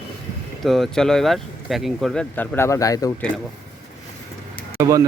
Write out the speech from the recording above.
তো চলো এবার প্যাকিং করবে, তারপরে আবার গাড়িতে উঠে নেবো। তো বন্ধু।